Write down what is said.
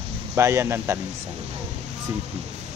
Bayan ng Talisay City.